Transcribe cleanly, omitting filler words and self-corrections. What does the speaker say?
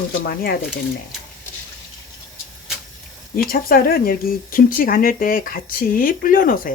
정도만 해야 되겠네. 이 찹쌀은 여기 김치 간을 때 같이 불려 놓으세요.